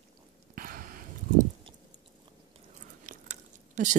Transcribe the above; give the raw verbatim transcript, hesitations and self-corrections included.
This